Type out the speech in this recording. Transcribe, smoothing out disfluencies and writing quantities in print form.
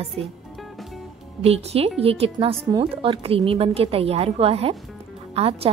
से। देखिए ये कितना स्मूथ और क्रीमी बनके तैयार हुआ है। आप चाहे।